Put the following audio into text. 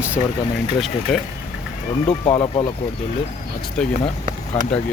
ఎవరికన్నా ఇంట్రెస్ట్ ఉంటే రెండు పాల పాల కోడిదూళ్ళు నచ్చితగిన కాంటాక్ట్.